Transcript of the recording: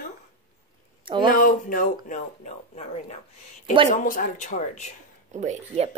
Oh, No, no, no, no, not right now. It's almost out of charge. Wait, yep.